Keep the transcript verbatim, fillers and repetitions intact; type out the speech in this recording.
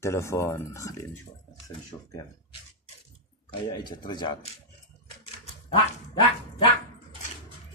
تلفون. خلينا نشوف هسه نشوف كيف. هيا اجت رجعت. لا لا لا.